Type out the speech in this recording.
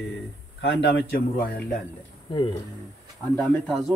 ከ1 ዓመት ጀምሮ ያለ አለ። 1 ዓመት አዞ።